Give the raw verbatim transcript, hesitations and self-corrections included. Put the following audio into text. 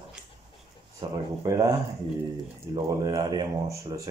Se recupera y, y luego le haríamos, le